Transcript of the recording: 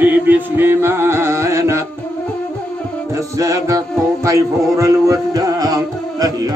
سيدي سليمان الصادق وطيفور الوحدة.